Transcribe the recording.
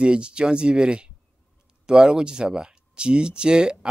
Echi chionsi ibere tware gochisaba chiche.